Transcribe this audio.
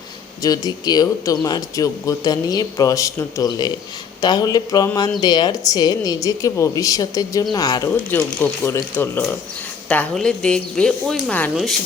যদি কেউ তোমার যোগ্যতা নিয়ে প্রশ্ন তোলে, তাহলে প্রমাণ দেওয়ার চেয়ে নিজেকে ভবিষ্যতের জন্য আরও যোগ্য করে তোলো। তাহলে দেখবে ওই মানুষ।